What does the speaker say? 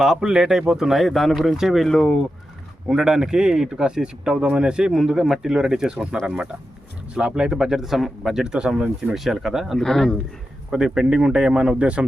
స్లాపులు late అయిపోతున్నాయి, దాని గురించి వీళ్ళు ఉండడానికి ఇటు కాసి షిఫ్ట్ అవుదామనేసి ముందుగా మట్టిలో రెడీ చేసుకుంటున్నారు అనమాట. స్లాప్లు అయితే బడ్జెట్తో సంబంధించిన విషయాలు కదా, అందుకని కొద్దిగా పెండింగ్ ఉంటాయేమో అన్న ఉద్దేశం.